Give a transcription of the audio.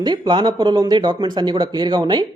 Plan approval ఉంది. Documents అన్ని కూడా క్లియర్ గా ఉన్నాయి.